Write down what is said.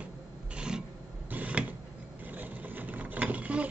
はい。